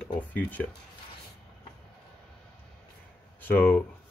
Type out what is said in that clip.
or future. So